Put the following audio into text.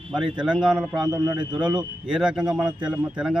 మరి తెలంగాణ ప్రాంతంలో ఉన్న దొరలు ఏ రకంగా మన తెలంగాణ.